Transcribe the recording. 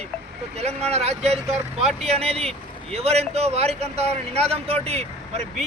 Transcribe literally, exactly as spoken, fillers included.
So Telangana రాజ్యాధికార party అనేది ఎవరెంతో వారికంత అనే నినాదంతో మరి బీ.